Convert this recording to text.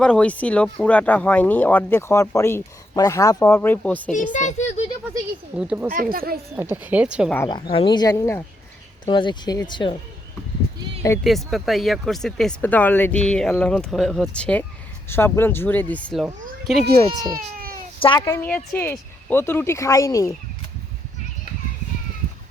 আবার হয়েছিল, পুরাটা হয়নি, অর্ধেক হওয়ার পরেই মানে হাফ হওয়ার পরেই পচে গেছে। দুটো পচে গেছে, একটা খেয়েছো? বাবা আমি জানি না তোমরা যে খেয়েছো। এই তেজপাতা ইয়া করছে, তেজপাতা অলরেডি আল্লাহর হচ্ছে, সবগুলো ঝুড়ে দিছিল। কিরে কি হয়েছে? চা খাই নিয়েছিস? ও তো রুটি খাইনি।